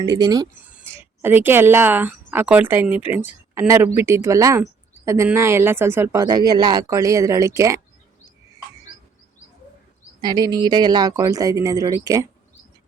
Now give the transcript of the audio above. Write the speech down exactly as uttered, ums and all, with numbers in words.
ಮಾಡಿದ್ದೀನಿ. ಅದಕ್ಕೆ ಎಲ್ಲ ಹಾಕೊಳ್ತಾ ಇದ್ದೀನಿ ಫ್ರೆಂಡ್ಸ್. ಅನ್ನ ರುಬ್ಬಿಟ್ಟಿದ್ವಲ್ಲ, ಅದನ್ನು ಎಲ್ಲ ಸ್ವಲ್ಪ ಸ್ವಲ್ಪ ಹೋದಾಗಿ ಎಲ್ಲ ಹಾಕ್ಕೊಳ್ಳಿ ಅದರೊಳಕ್ಕೆ. ನೋಡಿ, ನೀಟಾಗಿ ಎಲ್ಲ ಹಾಕ್ಕೊಳ್ತಾ ಇದ್ದೀನಿ ಅದರೊಳಕ್ಕೆ.